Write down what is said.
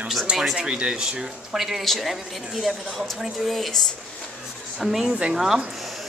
It was a 23-day shoot. 23-day shoot, and everybody had to be there for the whole 23 days. Amazing, huh?